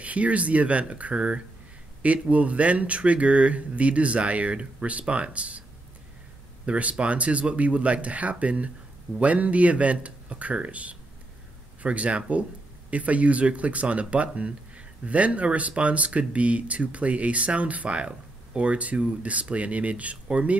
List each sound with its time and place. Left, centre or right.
0.0 s speech: right
6.6 s speech: right